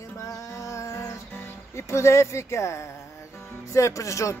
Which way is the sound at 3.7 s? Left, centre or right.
Left.